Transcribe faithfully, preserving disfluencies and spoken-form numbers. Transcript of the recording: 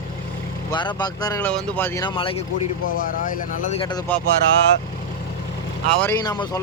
வர பக்தர்களை வந்து பார்த்தீங்கன்னா மலைக்கு கூட்டிகிட்டு போவாரா, இல்லை நல்லது கெட்டது பார்ப்பாரா, அவரையும் நம்ம சொல்ல.